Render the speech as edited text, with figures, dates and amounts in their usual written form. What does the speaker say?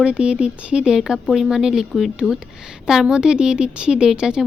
দিয়ে দিচ্ছি 1.5 কাপ পরিমাণে লিকুইড দুধ। তার মধ্যে দিয়ে দিচ্ছি 1.5 চা।